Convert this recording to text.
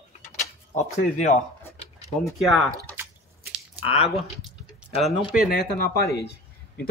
Ó, pra vocês verem, ó, como que a água, ela não penetra na parede. Então,